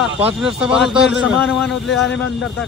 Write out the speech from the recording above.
5 minute सामान उतारने में। सामान वामान ले आने में अंदर तक।